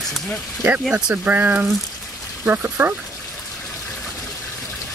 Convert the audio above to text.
Isn't it? Yep, that's a brown rocket frog.